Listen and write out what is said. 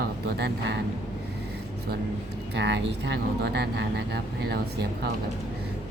กับตัวต้านทาน ส่วนขาอีกข้างของตัวต้านทานนะครับ ให้เราเสียบเข้ากับ